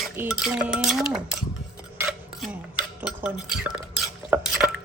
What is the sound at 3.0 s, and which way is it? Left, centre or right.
Dishes, centre.